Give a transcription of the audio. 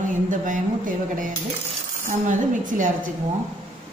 எந்த பயமும் தேவை கிடையாது. நம்ம அதை மிக்சியில் அரைச்சிக்குவோம்.